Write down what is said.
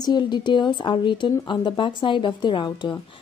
Details are written on the back side of the router.